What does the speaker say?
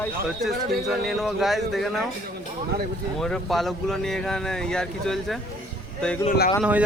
হচ্ছে স্ক্রিনশট নিয়ে নেবো গাইস, দেখে নাও। ময়ূরের পালকগুলো নিয়ে এখানে ইয়ার কি চলছে। তো এগুলো লাগানো হয়ে।